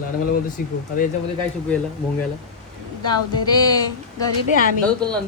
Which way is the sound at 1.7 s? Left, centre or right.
Centre.